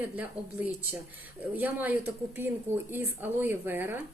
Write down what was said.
Для обличчя. Я маю таку пінку із алоє вера.